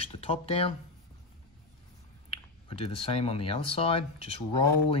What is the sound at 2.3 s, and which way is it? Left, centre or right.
Speech, centre.